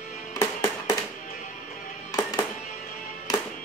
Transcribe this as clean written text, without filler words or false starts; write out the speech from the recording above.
(no speech)